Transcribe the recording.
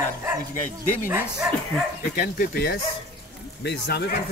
Nou ti gagn de minis ek enn PPS, me zame pa'nn fer.